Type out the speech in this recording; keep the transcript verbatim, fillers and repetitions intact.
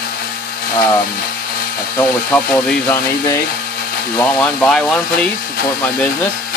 Um, I sold a couple of these on eBay. If you want one, buy one, please. Support my business.